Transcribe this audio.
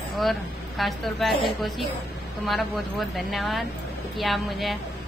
और ख़ासतौर पर अखिल कौशिक, तुम्हारा बहुत बहुत धन्यवाद कि आप मुझे।